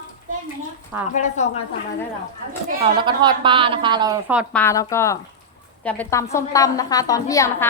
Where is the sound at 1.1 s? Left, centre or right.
Left.